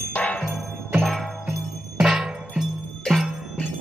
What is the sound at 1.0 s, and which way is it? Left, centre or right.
Jingle bell, centre.